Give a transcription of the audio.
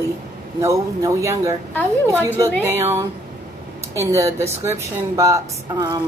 No, no younger. If you look down in the description box,